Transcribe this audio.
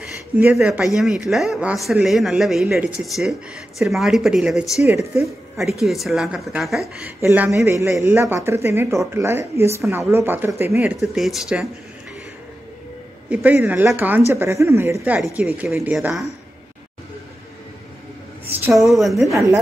இங்கே பையன் வீட்டில் வாசல்லையே நல்லா வெயில் அடிச்சிச்சு. சரி மாடிப்படியில் வச்சு எடுத்து அடுக்கி வச்சிடலாங்கிறதுக்காக எல்லாமே வெயிலில் எல்லா பாத்திரத்தையுமே டோட்டலாக யூஸ் பண்ண அவ்வளோ பாத்திரத்தையுமே எடுத்து தேய்ச்சிட்டேன். இப்போ இது நல்லா காஞ்ச பிறகு நம்ம எடுத்து அடுக்கி வைக்க வேண்டியதான். ஸ்டவ் வந்து நல்லா